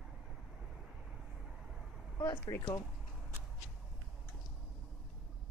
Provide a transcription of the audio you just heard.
Well, that's pretty cool.